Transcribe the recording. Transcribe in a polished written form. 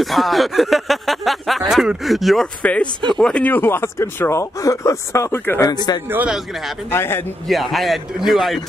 Dude, your face when you lost control was so good. And instead, Did you know that was going to happen? I had, yeah, I had knew I